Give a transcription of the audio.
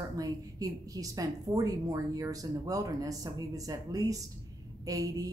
Certainly, he spent 40 more years in the wilderness, so he was at least 80.